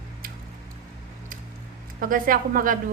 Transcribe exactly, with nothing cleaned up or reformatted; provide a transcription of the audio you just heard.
Pag kasi ako magadu.